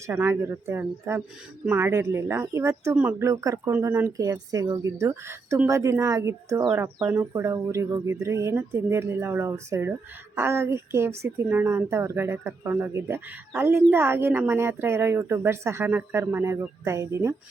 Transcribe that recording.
ಚೆನ್ನಾಗಿರುತ್ತೆ ಅಂತ ಮಾಡಿರಲಿಲ್ಲ. ಇವತ್ತು ಮಗಳು ಕರ್ಕೊಂಡು ನಾನು KFCಗೆ ಹೋಗಿದ್ದು. ತುಂಬ ದಿನ ಆಗಿತ್ತು, ಅವ್ರ ಅಪ್ಪನೂ ಕೂಡ ಊರಿಗೆ ಹೋಗಿದ್ದರು, ಏನೂ ತಿಂದಿರಲಿಲ್ಲ ಅವಳು ಅವ್ರ ಸೈಡು. ಹಾಗಾಗಿ KFC ತಿನ್ನೋಣ ಅಂತ ಹೊರಗಡೆ ಕರ್ಕೊಂಡೋಗಿದ್ದೆ. ಅಲ್ಲಿಂದ ಹಾಗೆ ನಮ್ಮ ಮನೆ ಹತ್ರ ಇರೋ ಯೂಟ್ಯೂಬರ್ ಸಹನಕ್ಕರ ಮನೆಗೆ ಹೋಗ್ತಾಯಿದ್ದೀನಿ.